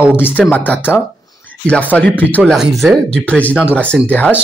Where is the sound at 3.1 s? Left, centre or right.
Centre.